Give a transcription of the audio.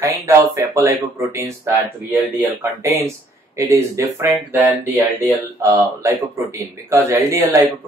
Kind of apolipoproteins that VLDL contains, it is different than the LDL lipoprotein, because LDL lipoprotein